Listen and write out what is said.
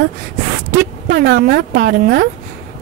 Skip பண்ணாமல் பாருங்கள்.